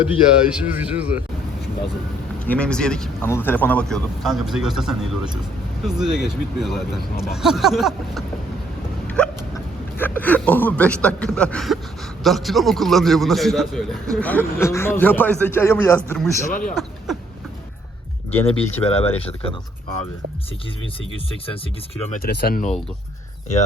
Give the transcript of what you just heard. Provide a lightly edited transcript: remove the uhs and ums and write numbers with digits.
Hadi ya, işimiz gücümüz var. Şimdi hazır. Yemeğimizi yedik. Anıl da telefona bakıyordu. Kanka bize göstersene neyle uğraşıyorsun. Hızlıca geç, bitmiyor zaten. Şuna bak. Oğlum 5 dakikada daktilo mu kullanıyor bu nasıl? Daha söyle. Kanka inanılmaz ya. Yapay zekaya mı yazdırmış? Ya var ya. Gene bir ilki beraber yaşadık Anıl. Abi 8888 kilometre sen ne oldu? Ya.